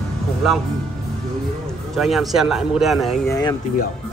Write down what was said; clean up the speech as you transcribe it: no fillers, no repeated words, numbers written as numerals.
Khủng long. Cho anh em xem lại model này anh em tìm hiểu.